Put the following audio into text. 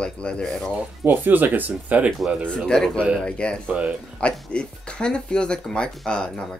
Like leather at all. Well, it feels like a synthetic leather. Synthetic leather, I guess. But it kind of feels like a